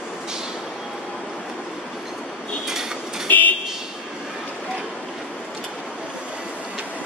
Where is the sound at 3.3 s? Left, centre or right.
Left.